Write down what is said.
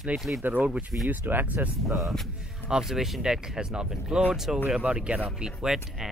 Lately, the road which we used to access the observation deck has not been plowed, so we're about to get our feet wet.